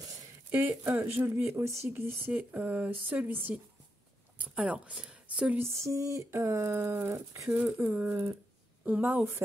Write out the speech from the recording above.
Et je lui ai aussi glissé celui-ci. Alors, celui-ci que on m'a offert.